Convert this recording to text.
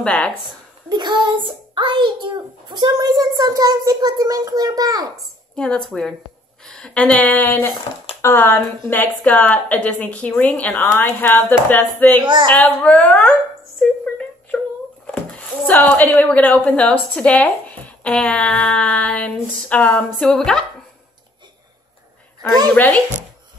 Bags. Because I do, for some reason, sometimes they put them in clear bags. Yeah, that's weird. And then Meg's got a Disney keyring, and I have the best thing ever. Supernatural. So anyway, we're going to open those today and see what we got. Are you ready?